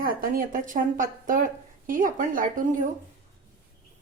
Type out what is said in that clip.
हाताने आता छान पातळ ही आपण लाटून घेऊ.